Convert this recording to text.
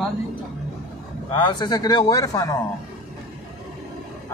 Ah, usted se crió huérfano.